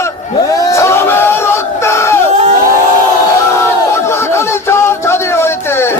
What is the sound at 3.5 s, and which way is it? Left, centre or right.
Crowd, left.